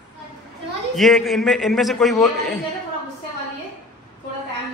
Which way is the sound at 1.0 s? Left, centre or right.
Centre.